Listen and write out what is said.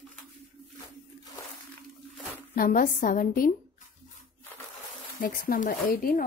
Number 17. Next number 18.